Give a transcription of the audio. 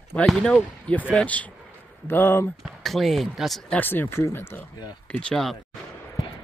But you know, your French, boom, clean. That's excellent improvement, though. Yeah. Good job.